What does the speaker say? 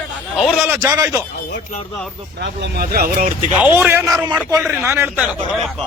ಅವ್ರದಲ್ಲ ಜಾಗ ಇದು. ಹೋಟ್ಲಾರ್ದು ಅವ್ರದ್ದು ಪ್ರಾಬ್ಲಮ್ ಆದ್ರೆ ಅವ್ರವ್ರ ಅವ್ರು ಏನಾರು ಮಾಡ್ಕೊಳ್ರಿ, ನಾನು ಹೇಳ್ತಾ ಇರೋದು.